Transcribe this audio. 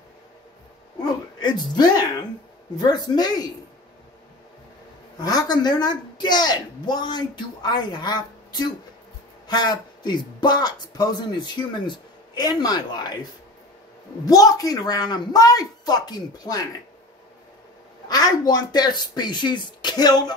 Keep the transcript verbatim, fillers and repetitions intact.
Well, it's them versus me. How come they're not dead? Why do I have to have these bots posing as humans in my life, walking around on my fucking planet? I want their species killed.